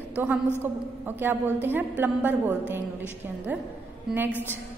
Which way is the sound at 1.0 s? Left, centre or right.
Centre.